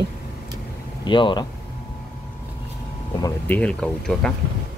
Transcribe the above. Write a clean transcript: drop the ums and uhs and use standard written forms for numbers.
Y ahora, como les dije, el caucho acá.